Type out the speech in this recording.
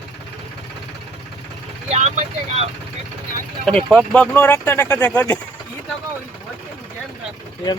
ઈ આમ જ છે કે આ ટ્રેક્ટરની આગલા તમે પગ બગ નો રાખતા ને કદે કદે. ઈ તો કહું, ઈ વચ્ચેનું ધ્યાન રાખવું. એમ.